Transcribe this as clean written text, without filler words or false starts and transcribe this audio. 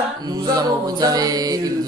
Nous avons, vous avez, ils.